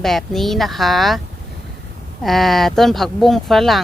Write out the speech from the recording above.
แบบนี้นะคะ ต้นผักบุ้งฝรั่ง